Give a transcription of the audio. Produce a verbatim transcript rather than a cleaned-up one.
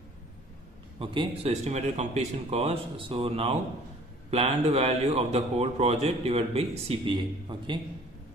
Okay, so estimated completion cost. So now planned value of the whole project divided by C P A. Okay.